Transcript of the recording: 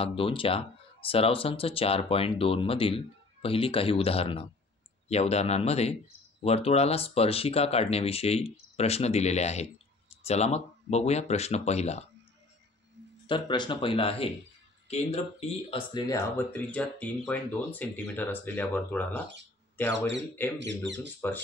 2च्या सराव संच 4.2 मधील पहिली काही उदाहरणं. या उदाहरणांमध्ये वर्तुळाला स्पर्शिका काढण्याविषयी प्रश्न दिलेले आहेत. चला मग बघूया प्रश्न पहिला. तर प्रश्न पहिला आहे, केंद्र P असलेल्या व त्रिज्या 3.2 सेंटीमीटर असलेल्या वर्तुळाला त्यावरील M बिंदूतून स्पर्शिका.